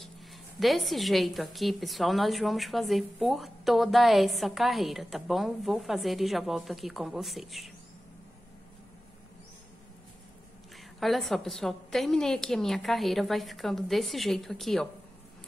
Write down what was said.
Desse jeito aqui, pessoal, nós vamos fazer por toda essa carreira, tá bom? Vou fazer e já volto aqui com vocês. Olha só, pessoal, terminei aqui a minha carreira, vai ficando desse jeito aqui, ó.